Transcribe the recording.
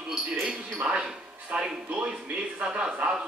Dos direitos de imagem estarem 2 meses atrasados.